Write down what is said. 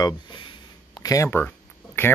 Camper.